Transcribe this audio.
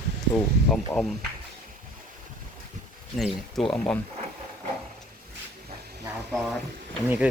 ตู้อมอม นี่ตู้อมอม ยาวต่อครับ อันนี้ก็